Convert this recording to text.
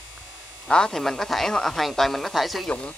Đó, thì mình có thể hoàn toàn mình có thể sử dụng.